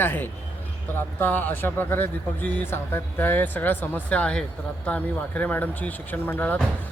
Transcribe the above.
आहे. तर आत्ता अशा प्रकारे दीपकजी सांगतायत, त्या सगळ्या समस्या आहेत. तर आत्ता आम्ही वाखरे मॅडमची शिक्षण मंडळात.